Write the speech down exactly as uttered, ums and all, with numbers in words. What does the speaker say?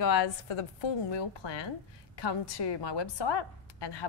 Guys, for the full meal plan, come to my website and have